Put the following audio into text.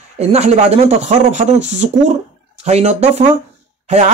النحل بعد ما انت تخرب حضنة الذكور هينضفها.